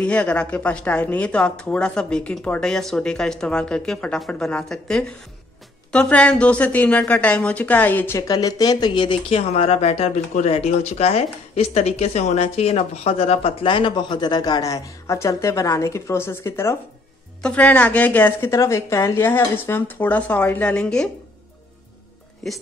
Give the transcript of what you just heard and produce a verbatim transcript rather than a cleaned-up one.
है। अगर आपके पास टाइम नहीं है तो आप थोड़ा सा बेकिंग पाउडर या सोडे का इस्तेमाल करके फटाफट बना सकते हैं। तो फ्रेंड दो से तीन मिनट का टाइम हो चुका है, ये चेक कर लेते हैं। तो ये देखिए हमारा बैटर बिल्कुल रेडी हो चुका है। इस तरीके से होना चाहिए, ना बहुत ज़्यादा पतला है ना बहुत ज़्यादा गाढ़ा है। अब चलते हैं बनाने की प्रोसेस की तरफ। तो फ्रेंड आ गए गैस की तरफ, एक पैन लिया है। अब इसमें हम थोड़ा सा ऑयल डालेंगे। इस।